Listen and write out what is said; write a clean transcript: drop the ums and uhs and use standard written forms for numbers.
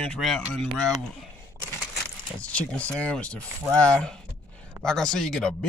Wrap unraveled. That's chicken sandwich to fry. Like I said, you get a big